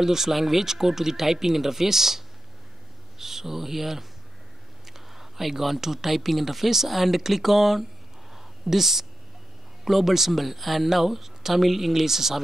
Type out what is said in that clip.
Those language, go to the typing interface. So here I gone to typing interface and click on this global symbol, and now Tamil, English is available.